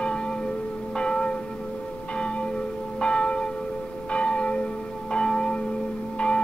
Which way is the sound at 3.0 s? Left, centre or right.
Left.